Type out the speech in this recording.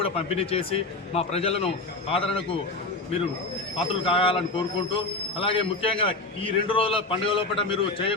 కూడా పంపిణీ చేసి మా ప్రజలను ఆదరణకు మీరు పాత్రలు కావాలని కోరుకుంటూ, అలాగే ముఖ్యంగా ఈ 2 రోజుల పండుగ లోపల మీరు.